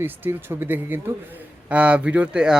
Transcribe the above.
Still ছবি দেখে কিন্তু ভিডিওতে।